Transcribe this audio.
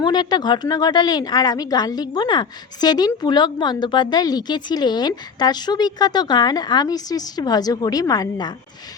এমন একটা ঘটনা ঘটালেন আর আমি গান লিখব না? সেদিন পুলক বন্দ্যোপাধ্যায় লিখেছিলেন তার সুবিখ্যাত গান আমি শ্রী শ্রী ভজহরি মান্না।